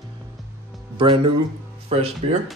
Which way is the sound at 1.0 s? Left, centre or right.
Centre.